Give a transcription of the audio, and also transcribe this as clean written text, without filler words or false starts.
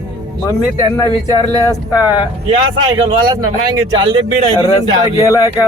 मग मी त्यांना विचारले असता या सायकलवालाच ना मागे चालले बीड. रस्ता गेला का?